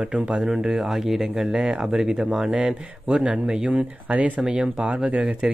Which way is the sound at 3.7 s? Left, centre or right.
Right.